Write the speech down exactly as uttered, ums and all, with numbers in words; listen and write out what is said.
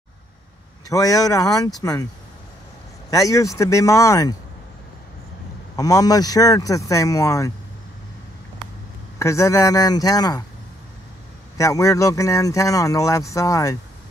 Toyota Huntsman. That used to be mine. I'm almost sure it's the same one. 'Cause of that antenna. That weird looking antenna on the left side.